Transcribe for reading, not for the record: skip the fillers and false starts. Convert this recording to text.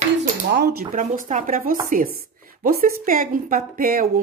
Fiz o molde para mostrar para vocês. Vocês pegam um papel ou